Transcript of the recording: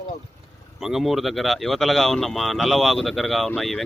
మంగమూరు దగ్గర యువతలుగా ఉన్న మా నల్లవాగు దగ్గరగా ఉన్న ఈ